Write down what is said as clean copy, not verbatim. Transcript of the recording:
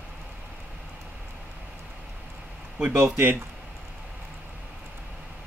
We both did.